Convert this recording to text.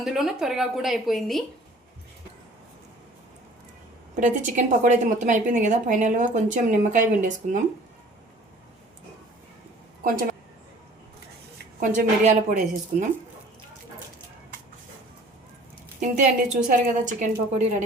అందులోనే త్వరగా కూడా అయిపోయింది. ఇప్పుడైతే చికెన్ పకోడీ అయితే మొత్తం అయిపోయింది కదా. ఫైనల్గా కొంచెం నిమ్మకాయ పిండేసుకుందాం. కొంచెం కొంచెం మిరియాల పొడి వేసేసుకుందాం. ఇంతే అండి, చూసారు కదా చికెన్ పకోడీ రెడీ.